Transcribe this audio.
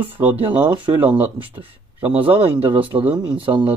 Radıyallahu anh şöyle anlatmıştır. Ramazan ayında rastladığım insanlar.